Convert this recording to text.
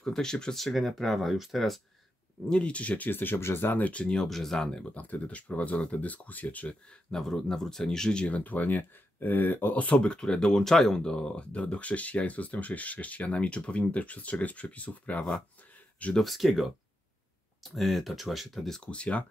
W kontekście przestrzegania prawa już teraz nie liczy się, czy jesteś obrzezany, czy nieobrzezany, bo tam wtedy też prowadzono te dyskusje, czy nawróceni Żydzi, ewentualnie osoby, które dołączają do chrześcijaństwa, zostają chrześcijanami, czy powinny też przestrzegać przepisów prawa żydowskiego. Toczyła się ta dyskusja.